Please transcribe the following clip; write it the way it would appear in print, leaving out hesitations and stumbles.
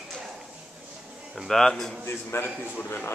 And that. And then these metopes would have been.